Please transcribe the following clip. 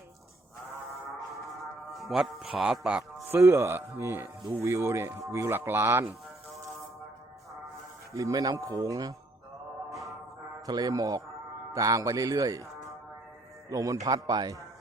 วัดผาตากเสื้อนี่ดูวิวนี่วิวหลักล้าน ริมแม่น้ำโขงนะ ทะเลหมอกจางไปเรื่อยๆ ลมมันพัดไป